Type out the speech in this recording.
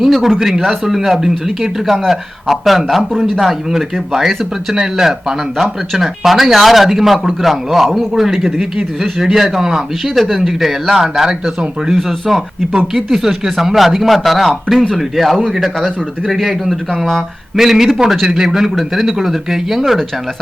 நீங்க கொடுக்குறீங்களா சொல்லுங்க அப்படின்னு சொல்லி கேட்டிருக்காங்க. அப்புறம் தான் புரிஞ்சுதான் இவங்களுக்கு வயசு பிரச்சனை இல்ல, பணம் தான் பிரச்சனை. பணம் யார் அதிகமா கொடுக்குறாங்களோ அவங்க கூட நடிக்கிறதுக்கு கீர்த்தி சுரேஷ் ரெடியா இருக்காங்களாம். விஷயத்தை தெரிஞ்சுக்கிட்ட எல்லா டேரக்டர்ஸும் ப்ரொடியூசர்ஸும் இப்போ கீர்த்தி சுரேஷ்க்கு சம்பளம் அதிகமா தரேன் அப்படின்னு சொல்லிட்டு அவங்க கிட்ட கதை சொல்றதுக்கு ரெடி ஆயிட்டு வந்துட்டு இருக்காங்களாம். மேலும் இது போன்ற செய்திகளை உடனுக்குடன் தெரிந்து கொள்வதற்கு எங்களோட சேனலை